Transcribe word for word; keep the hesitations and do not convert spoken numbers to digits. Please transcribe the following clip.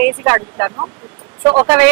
ఈజీగా అడుగుతాను. సో ఒకవేళ.